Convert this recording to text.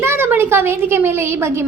ಇದಾದ ಬಳಿಕ ವೇದಿಕೆ ಮೇಲೆ ಈ ಬಗ್ಗೆ.